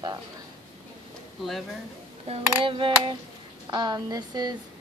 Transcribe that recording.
Liver. The liver. This is